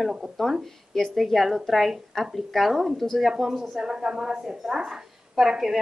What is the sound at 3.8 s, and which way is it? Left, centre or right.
A woman's voice, centre.